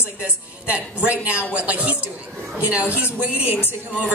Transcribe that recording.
Like this, that right now what like he's doing, you know, he's waiting to come over.